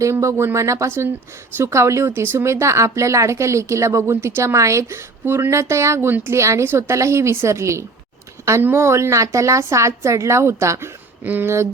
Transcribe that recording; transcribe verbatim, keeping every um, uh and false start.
प्रेम बघून मनापासून सुखावली होती. सुमेधा आपल्या लाडक्या लेकीला बघून तिच्या मायेत पूर्णतया गुंतली आणि स्वतःलाही विसरली. अनमोल नात्याला साज चढला होता.